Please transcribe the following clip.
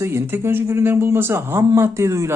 Yeni teknolojik ürünlerin bulunması, ham madde.